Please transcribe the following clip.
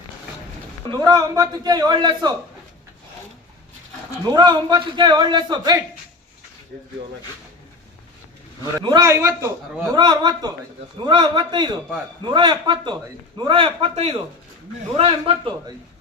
109ಕ್ಕೆ 7 less, 109ಕ್ಕೆ 7 less. Bait. 150, 160, 165, 170, 175, 180.